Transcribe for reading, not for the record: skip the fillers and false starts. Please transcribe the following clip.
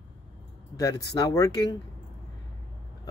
That it's not working.